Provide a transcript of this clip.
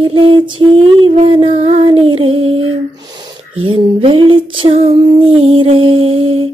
ஜீவனானிரே, என் வெளிச்சம் நீரே.